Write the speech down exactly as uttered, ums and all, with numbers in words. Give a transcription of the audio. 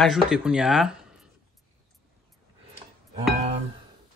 Ajoute kounya. Um,